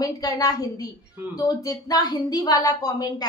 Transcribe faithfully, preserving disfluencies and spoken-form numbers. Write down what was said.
करना हिंदी, तो जितना हिंदी वाला कमेंट।